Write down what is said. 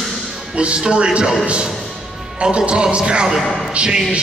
Was storytellers. Uncle Tom's Cabin changed.